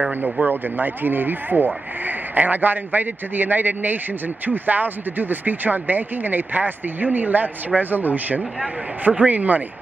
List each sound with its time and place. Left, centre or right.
0.2 s speech: right